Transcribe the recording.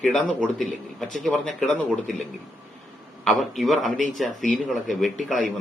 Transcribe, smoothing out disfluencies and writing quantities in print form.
കിടന്നു കൊടുത്തില്ലെങ്കിൽ, പച്ചയ്ക്ക് പറഞ്ഞാൽ കിടന്നു കൊടുത്തില്ലെങ്കിൽ ഇവർ അഭിനയിച്ച സീനുകളൊക്കെ വെട്ടിക്കളയുമെന്ന്.